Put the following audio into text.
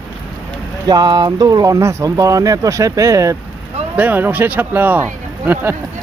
Cas ntuj los nag xov npo nej tuaj saib peb, peb mas zoo siab tshaj plaws.